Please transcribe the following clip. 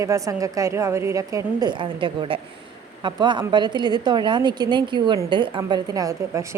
സംഘക്കാരും അവരും ഇവരൊക്കെ ഉണ്ട് അതിന്റെ കൂടെ. അപ്പോൾ അമ്പലത്തിൽ ഇത് തൊഴാൻ നിൽക്കുന്നതും ക്യൂ ഉണ്ട് അമ്പലത്തിനകത്ത്. പക്ഷേ.